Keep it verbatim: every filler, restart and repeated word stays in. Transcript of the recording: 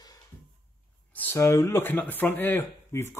So looking at the front here, we've